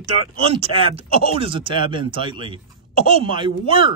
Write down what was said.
Untabbed. Oh, does it tab in tightly? Oh, my word.